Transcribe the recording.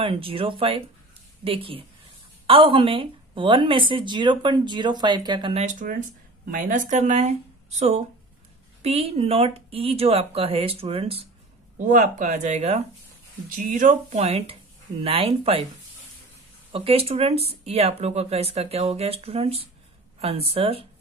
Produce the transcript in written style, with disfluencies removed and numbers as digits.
0.05। देखिए अब हमें 1 में से 0.05 क्या करना है स्टूडेंट्स, माइनस करना है। सो P not E जो आपका है स्टूडेंट्स वो आपका आ जाएगा 0.95। ओके स्टूडेंट्स, ये आप लोगों का इसका क्या हो गया स्टूडेंट्स, आंसर।